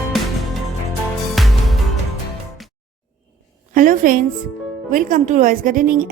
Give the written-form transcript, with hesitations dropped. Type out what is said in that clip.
Hello friends, welcome to Roy's gardening.